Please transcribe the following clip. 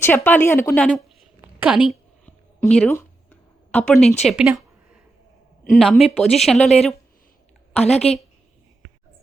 చెప్పాలి అనుకున్నాను. కానీ మీరు అప్పుడు నేను చెప్పిన నమ్మే పొజిషన్లో లేరు. అలాగే.